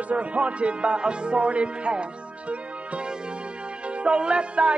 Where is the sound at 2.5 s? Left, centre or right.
Right.